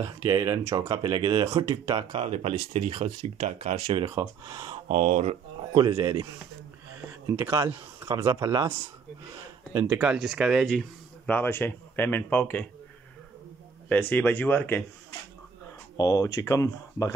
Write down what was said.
ټي آیرن چوکا پې لګېدلی، ښه ټیک ټاک کار دی، پلستري ښه ټیک ټاک کار شوی دی، ښه او ښکلی ځای دی. انتقال قبضه په لاس، انتقال جس کوي جی را به شي، پیمنټ پاو کې پیسې به جی ورکې او چې کوم.